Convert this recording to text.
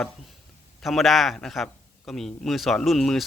ธรรมดานะครับ ก็มีมือสอดรุ่นมือ